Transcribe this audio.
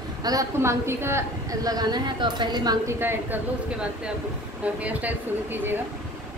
अगर आपको मांग टीका लगाना है तो आप पहले मांग टीका ऐड कर लो, उसके बाद से आप हेयर स्टाइल शुरू कीजिएगा।